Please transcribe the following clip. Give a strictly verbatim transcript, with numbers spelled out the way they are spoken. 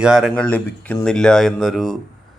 അംഗീകാരങ്ങൾ ലഭിക്കുന്നില്ല എന്നൊരു.